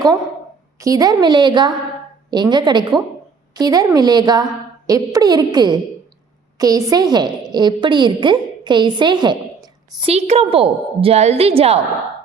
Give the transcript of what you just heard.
கிதர் மிலேகா? எங்கே கிடைக்கும்? கிதர் மிலேகா? எப்படி இருக்கு? கைசே ஹே. எப்படி இருக்கு? கைசே ஹே. சீக்கிரம் போ. ஜல்தி ஜாவ்.